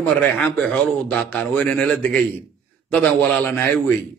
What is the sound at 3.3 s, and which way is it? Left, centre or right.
Speech, centre.